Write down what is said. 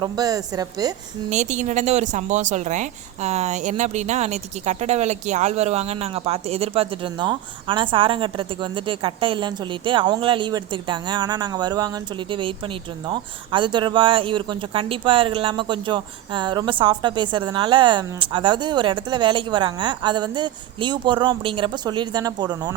ரொம்ப சிறப்பு. நேற்றுக்கு நடந்த ஒரு சம்பவம் சொல்கிறேன். என்ன அப்படின்னா, நேற்றுக்கு கட்டட வேலைக்கு ஆள் வருவாங்கன்னு நாங்கள் பார்த்து எதிர்பார்த்துட்டு இருந்தோம். ஆனால் சாரம் கட்டுறதுக்கு வந்துட்டு கட்டை இல்லைன்னு சொல்லிட்டு அவங்களா லீவ் எடுத்துக்கிட்டாங்க. ஆனால் நாங்கள் வருவாங்கன்னு சொல்லிட்டு வெயிட் பண்ணிகிட்டு இருந்தோம். அது தொடர்பாக இவர் கொஞ்சம் கண்டிப்பாக இல்லாமல் கொஞ்சம் ரொம்ப சாஃப்டாக பேசுகிறதுனால, அதாவது ஒரு இடத்துல வேலைக்கு வராங்க, அதை வந்து லீவ் போடுறோம் அப்படிங்கிறப்ப சொல்லிட்டு தானே போடணும்.